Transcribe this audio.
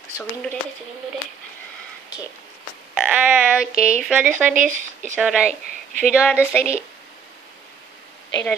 So window there, there's a window there. Okay. Okay, if you understand this, it's alright. If you don't understand it, then I